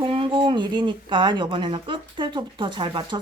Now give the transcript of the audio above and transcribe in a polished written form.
001이니까 이번에는 끝에서부터 잘 맞춰서.